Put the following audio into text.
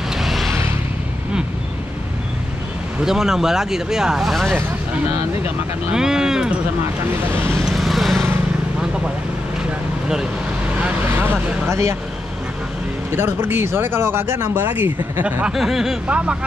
Gue tuh mau nambah lagi tapi ya jangan deh. Nanti nggak makan lama, terus-terusan makan kita. Mantap Pak ya. Bener ya. Apa? Makasih ya. Kita harus pergi soalnya kalau kagak nambah lagi. Pak makan.